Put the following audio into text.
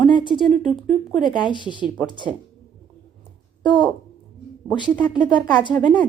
মনে হচ্ছে যেন টুপটুপ করে গায়ে শিশির পড়ছে। তো বসে থাকলে তো আর কাজ হবে না।